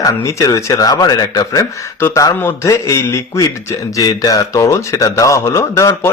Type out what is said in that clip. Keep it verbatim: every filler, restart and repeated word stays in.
আর নিচে রয়েছে রাবারের একটা ফ্রেম। তো তার মধ্যে এই লিকুইড যেটা তরল সেটা দেওয়া হলো। দেওয়ার পর।